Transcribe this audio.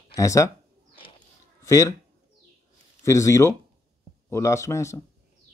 ऐसा, फिर 0 और लास्ट में ऐसा।